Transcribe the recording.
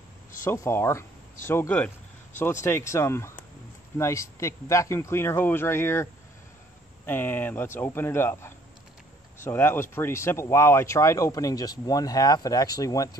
So far, so good. So let's take some nice thick vacuum cleaner hose right here and let's open it up. So that was pretty simple. Wow, I tried opening just one half. It actually went through.